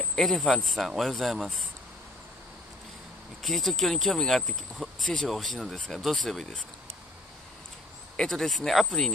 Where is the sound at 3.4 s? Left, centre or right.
Centre.